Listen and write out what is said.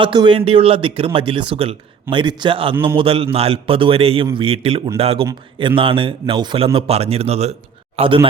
വേണ്ടിയുള്ള ദിക്ർ മജ്ലിസുകൾ മരിച്ച അന്നു മുതൽ 40 വരെയും വീട്ടിൽ ഉണ്ടാകും എന്നാണ് നൗഫലെന്ന് പറഞ്ഞിരുന്നത്. അത്.